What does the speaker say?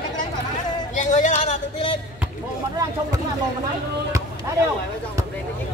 Nhẹ người ra là tự tin lên. Mồm mà nó đang trông được là mồm mà nó. Đá đều.